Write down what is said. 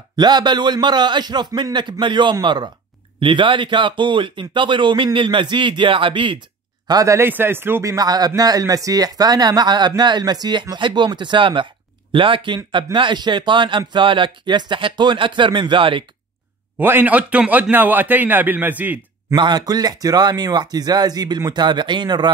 لا بل والمرأة أشرف منك بمليون مرة. لذلك أقول انتظروا مني المزيد يا عبيد. هذا ليس أسلوبي مع أبناء المسيح، فأنا مع أبناء المسيح محب ومتسامح، لكن أبناء الشيطان أمثالك يستحقون أكثر من ذلك. وإن عدتم عدنا وأتينا بالمزيد. مع كل احترامي واعتزازي بالمتابعين.